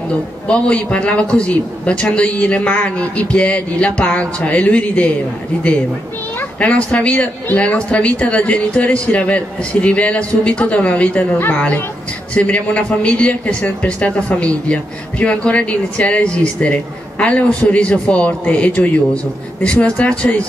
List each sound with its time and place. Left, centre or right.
0.5 s a man's voice: centre
6.6 s a man's voice: centre